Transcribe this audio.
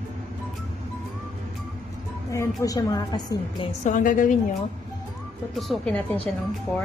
Ayan po siya mga kasimple. So, ang gagawin nyo, tutusukin natin siya ng fork.